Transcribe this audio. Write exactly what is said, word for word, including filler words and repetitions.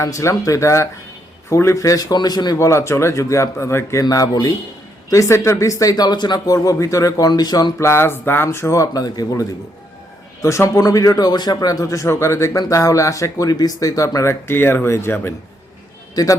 আনছিলাম। তো এটা ফুললি ফ্রেশ কন্ডিশনই বলা চলে, যদি আপনাদেরকে না বলি। তো এই সেটটার বিস্তারিত আলোচনা করব, ভিতরে কন্ডিশন প্লাস দাম সহ আপনাদেরকে বলে দিব। তো সম্পূর্ণ ভিডিওটা অবশ্যই আপনারা ধৈর্য সহকারে দেখবেন, তাহলে আশা করি বিস্তারিত আপনারা ক্লিয়ার হয়ে যাবেন। তো এটা।